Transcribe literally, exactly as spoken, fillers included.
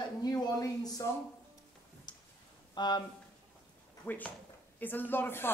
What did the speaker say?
New Orleans song, um, which is a lot of fun.